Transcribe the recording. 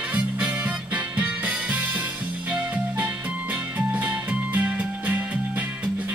(no speech)